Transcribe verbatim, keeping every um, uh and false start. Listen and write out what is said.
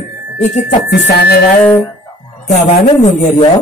Iki tebusane wae gawane yo, Nggih ya.